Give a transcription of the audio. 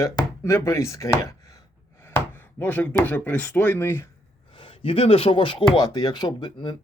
Не бризкає. Ножик дуже пристойний. Єдине, що важкуватий, якщо б не